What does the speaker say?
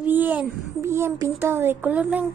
Bien, bien pintado de color blanco.